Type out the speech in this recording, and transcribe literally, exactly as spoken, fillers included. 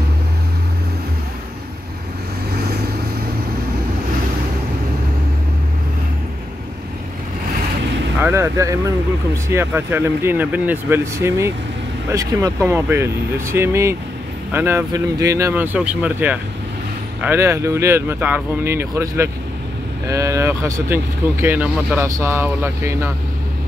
على دائما نقول لكم السياقه تاع المدينة بالنسبة لل semi ماش كيما الطوموبيل. ال semi أنا في المدينة ما نسوقش مرتاح، علاه الأولاد ما تعرفوا منين يخرج لك، آه، خاصة كي تكون كاينه مدرسه ولا كاينه.